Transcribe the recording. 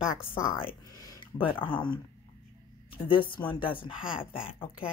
back side. But this one doesn't have that, okay?